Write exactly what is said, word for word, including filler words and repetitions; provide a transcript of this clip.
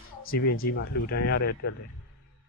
ဇီးပင်ကြီးမှာလှူဒန်းရတဲ့အတွက်လည်း။